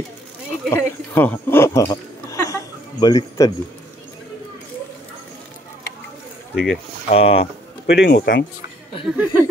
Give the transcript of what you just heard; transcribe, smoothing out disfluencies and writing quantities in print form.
Baliktad eh. Sige. Pwedeng utang?